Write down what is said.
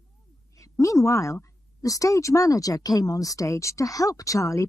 Meanwhile, the stage manager came on stage to help Charlie.